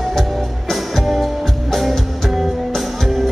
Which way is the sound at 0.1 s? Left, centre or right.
Centre.